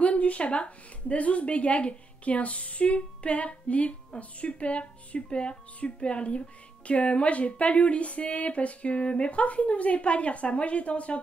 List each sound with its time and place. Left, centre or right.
0.0 s speech: left